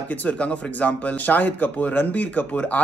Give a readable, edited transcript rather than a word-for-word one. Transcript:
கிட்ஸும் இருக்காங்க. For example Shahid Kapoor, Ranbir Kapoor,